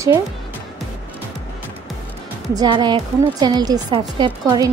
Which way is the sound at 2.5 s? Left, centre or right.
Centre.